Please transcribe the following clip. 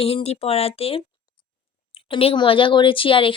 মেহেন্দি পরাতে। অনেক মজা করেছি। আর।